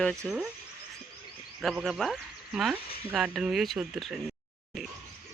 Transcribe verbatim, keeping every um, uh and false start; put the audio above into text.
ఈరోజు గబగబా మా గార్డెన్ వ్యూ చూద్దురండి.